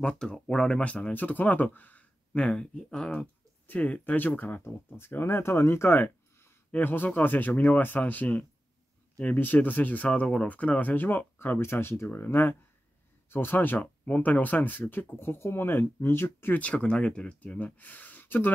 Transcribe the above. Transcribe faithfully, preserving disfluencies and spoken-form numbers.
バットが折られましたね。ちょっとこの後、ね、あ手大丈夫かなと思ったんですけどね。ただにかい、えー、細川選手を見逃し三振、えー、ビシエド選手サードゴロ、福永選手も空振り三振ということでね。そう、三者、凡退に抑えるんですけど、結構ここもね、にじゅっきゅう近く投げてるっていうね。ちょっとね、